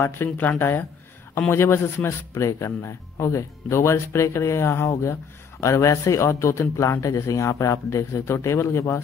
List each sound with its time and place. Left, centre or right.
0.2 s speech: left
2.3 s speech: left